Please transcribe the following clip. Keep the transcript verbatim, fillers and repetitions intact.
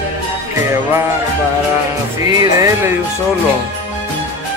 Qué bárbara. Sí, dele de un solo.